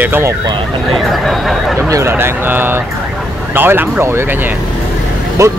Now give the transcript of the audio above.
Có một thanh niên giống như là đang đói lắm rồi á cả nhà. Bước.